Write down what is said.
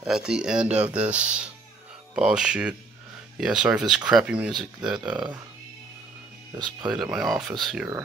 At the end of this ball chute. Yeah, sorry for this crappy music that is played at my office here.